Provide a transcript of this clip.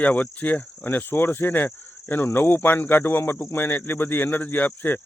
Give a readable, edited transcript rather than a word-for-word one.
વધશે અને છોડ છે ને એનું નવું પાન કાઢવામાં ટૂંકમાં એને એટલી બધી એનર્જી આપશે.